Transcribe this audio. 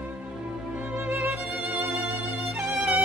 (no speech)